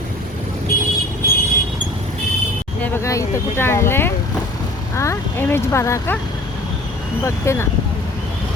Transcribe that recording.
हे बघा, इथं कुठं आणलंय? हा, MH 12 का? बघते ना.